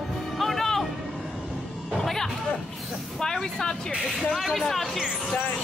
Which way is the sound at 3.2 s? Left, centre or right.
Centre.